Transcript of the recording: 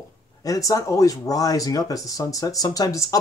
And it's not always rising up as the sun sets. Sometimes it's